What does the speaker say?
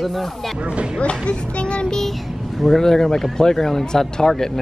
In there? What's this thing going to be? They're going to make a playground inside Target now.